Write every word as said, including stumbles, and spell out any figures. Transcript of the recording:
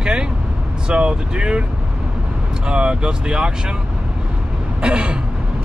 Okay, so the dude uh, goes to the auction.